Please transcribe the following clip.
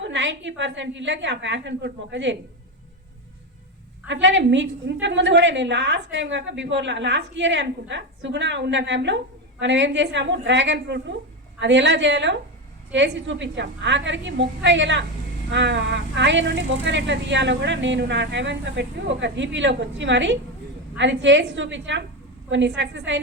90% ఇళ్ళకి ఆ passion fruit మొక్క చేరింది. అట్లనే మీకు ఇంతకు ముందు కూడా నేను లాస్ట్ టైం కాక బిఫోర్ లాస్ట్ ఇయరే అనుకుంటా, సుగుణ ఉన్న టైంలో మనం ఏం చేసాము, డ్రాగన్ ఫ్రూట్ అది ఎలా చేయాలో చేసి చూపించాం. ఆఖరికి మొక్క ఎలా కాయ నుండి మొక్కను ఎట్లా తీయాలో కూడా నేను నా టైం అంతా పెట్టి ఒక జీపీలోకి వచ్చి మరి అది చేసి చూపించాం. కొన్ని సక్సెస్ అయినాయి.